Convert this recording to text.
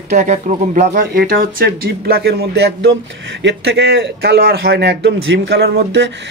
এক এক রকম ব্ল্যাক হয়। এটা হচ্ছে ডিপ ব্ল্যাকের মধ্যে, একদম এর থেকে কালো আর হয় না, একদম ঝিম কালার মধ্যে।